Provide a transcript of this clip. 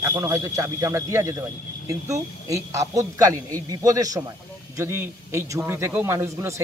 এখন হয়তো চাবিটা আমরা দিয়ে যেতে পারি, কিন্তু এই আপদকালীন এই বিপদের সময় যদি এই ঝুপড়ি থেকেও মানুষগুলো।